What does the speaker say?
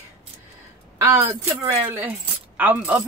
Temporarily, I'm up.